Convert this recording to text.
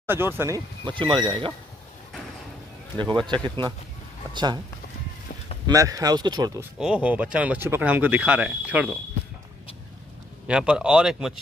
जोर से नहीं, मच्छी मर जाएगा। देखो बच्चा कितना अच्छा है। मैं हाँ उसको छोड़ दो। ओहो बच्चा में मच्छी पकड़ा हमको दिखा रहा है, छोड़ दो। यहाँ पर और एक मच्छी।